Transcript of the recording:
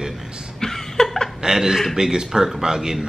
Goodness. That is the biggest perk about getting